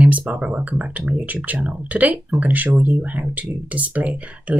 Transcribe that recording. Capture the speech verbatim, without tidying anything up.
Name's Barbara, welcome back to my YouTube channel. Today I'm going to show you how to display the